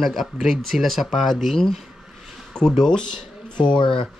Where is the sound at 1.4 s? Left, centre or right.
Centre.